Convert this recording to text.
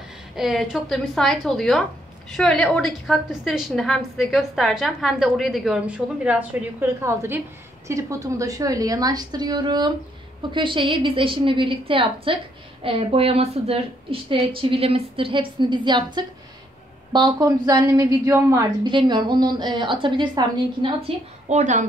Çok da müsait oluyor. Şöyle oradaki kaktüsleri şimdi hem size göstereceğim hem de orayı da görmüş olun. Biraz şöyle yukarı kaldırayım. Tripodumu da şöyle yanaştırıyorum. Bu köşeyi biz eşimle birlikte yaptık. Boyamasıdır, işte çivilemesidir, hepsini biz yaptık. Balkon düzenleme videom vardı. Bilemiyorum. Onun atabilirsem linkini atayım. Oradan